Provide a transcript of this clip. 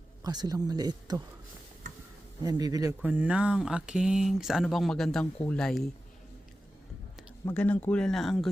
Kaso lang maliit to. Ayan, bibili ko ng aking, sa ano bang magandang kulay? Magandang kulay na ang